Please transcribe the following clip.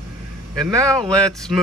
And now let's move.